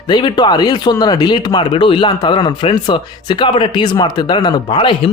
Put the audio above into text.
ದಯವಿಟ್ಟು ಆ ರೀಲ್ಸ್ ಒಂದನ್ನು ಡಿಲೀಟ್ ಮಾಡಿಬಿಡು, ಇಲ್ಲ ಅಂತಂದ್ರೆ ನನ್ನ ಫ್ರೆಂಡ್ಸ್ ಸಿಕ್ಕಾಪಟ್ಟೆ ಟೀಸ್ ಮಾಡ್ತಿದ್ದಾರೆ, ನನಗೆ ಬಹಳ.